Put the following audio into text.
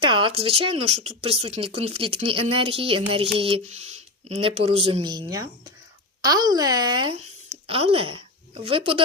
Так, звичайно, що тут присутні конфліктні енергії, енергії непорозуміння. Але ви